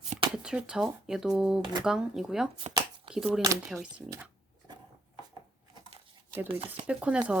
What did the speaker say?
제출처 얘도 무광이고요. 귀돌이는 되어 있습니다. 얘도 이제 스페콘에서